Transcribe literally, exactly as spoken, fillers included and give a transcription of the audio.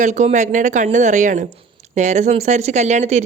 കേൾക്കുമ്പോൾ മേഘ്നയുടെ കണ്ണ് നിറയാണ്. നേരെ സംസാരിച്ച് കല്യാണി തിരിച്ചു.